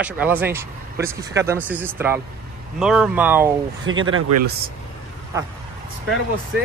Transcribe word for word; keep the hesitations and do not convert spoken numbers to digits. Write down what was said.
Elas enchem. Por isso que fica dando esses estralos. Normal, fiquem tranquilos. Ah, espero você.